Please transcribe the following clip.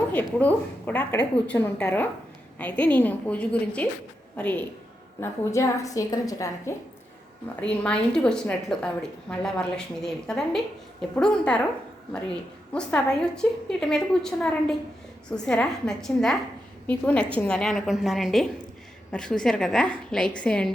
ఎప్పుడూ కూడా అక్కడే కూర్చొని ఉంటారు. అయితే నేను పూజ గురించి మరి నా పూజ స్వీకరించడానికి మరి మా ఇంటికి వచ్చినట్లు ఆవిడ మళ్ళా వరలక్ష్మీదేవి కదండి, ఎప్పుడూ ఉంటారు. మరి ముస్తాబయ్యి వచ్చి పీట మీద కూర్చున్నారండి. చూసారా, నచ్చిందా మీకు? నచ్చిందని అనుకుంటున్నానండి. మరి చూసారు కదా, లైక్ చేయండి.